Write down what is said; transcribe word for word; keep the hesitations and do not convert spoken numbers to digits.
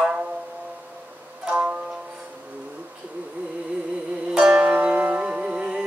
風景。